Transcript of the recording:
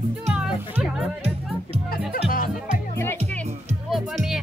Девочки, лопами.